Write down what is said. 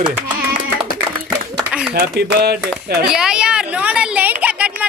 Happy birthday. ಯಾರು ನೋಡಲ್ಲ, ಏನ್ ಕಟ್.